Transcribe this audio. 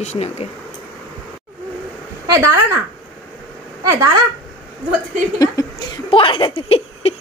কৃষ্ণকে। এ দাঁড়া না, এ দাঁড়া, ধরতে দিবি না। পরে।